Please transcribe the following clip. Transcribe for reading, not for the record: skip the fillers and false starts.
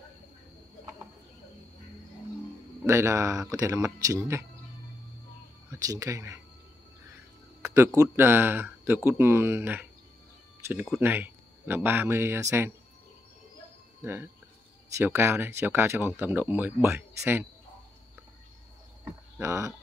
Đây là có thể là mặt chính đây, mặt chính cây này. Từ cút này chuyển đến cút này là 30 cm. Đấy. Chiều cao đây, chiều cao cho khoảng tầm độ 17 cm. Đó.